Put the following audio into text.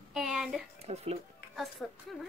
And That's flute. Oh, it's flute.